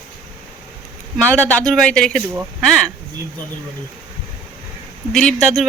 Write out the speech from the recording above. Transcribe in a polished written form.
মালদা দাদুর বাড়িতে রেখে দেবো। হ্যাঁ, দিলীপ দাদুর।